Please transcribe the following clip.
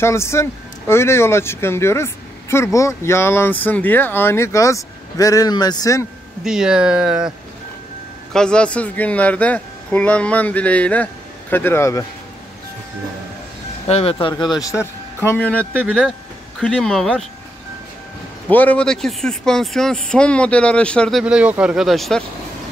Çalışsın, öyle yola çıkın diyoruz. Turbo yağlansın diye, ani gaz verilmesin diye. Kazasız günlerde kullanman dileğiyle Kadir abi. Evet arkadaşlar, kamyonette bile klima var. Bu arabadaki süspansiyon son model araçlarda bile yok arkadaşlar.